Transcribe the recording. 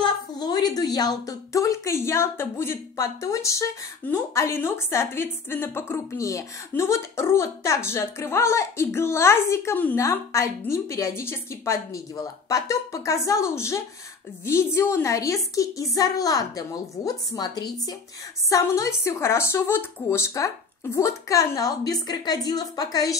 Флориду Ялту, только Ялта будет потоньше, ну, а Ленок, соответственно, покрупнее. Ну вот рот также открывала и глазиком нам одним периодически подмигивала. Потом показала уже видео нарезки из Орландо, мол, вот, смотрите, со мной все хорошо, вот кошка, вот канал без крокодилов пока еще.